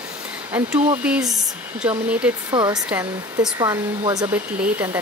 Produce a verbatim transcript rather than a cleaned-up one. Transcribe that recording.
And two of these germinated first, and this one was a bit late, and that